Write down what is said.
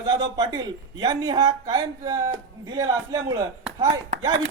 जाधव पाटील यांनी हा कायम दिलेला असल्यामुळं हा या.